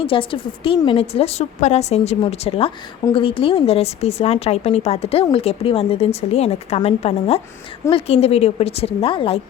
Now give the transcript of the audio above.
Just 15 மினிட்ஸில் சூப்பராக செஞ்சு முடிச்சிடலாம். உங்கள் வீட்லேயும் இந்த ரெசிபீஸ்லாம் ட்ரை பண்ணி பார்த்துட்டு உங்களுக்கு எப்படி வந்ததுன்னு சொல்லி எனக்கு கமெண்ட் பண்ணுங்கள். உங்களுக்கு இந்த வீடியோ பிடிச்சிருந்தா லைக்